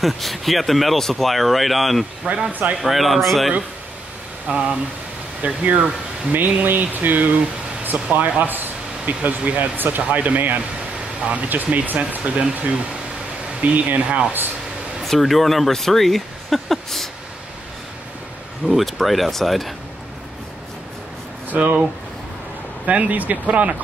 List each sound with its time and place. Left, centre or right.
0.0 s speech: centre
2.2 s speech: right
2.8 s speech: centre
4.5 s speech: right
15.0 s speech: centre
18.7 s speech: centre
21.5 s speech: right
22.8 s speech: right